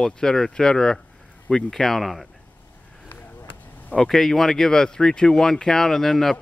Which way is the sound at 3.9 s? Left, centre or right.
Centre.